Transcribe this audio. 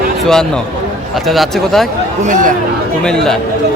54। আচ্ছা, যাচ্ছে কোথায়? কুমিল্লা। কুমিল্লা।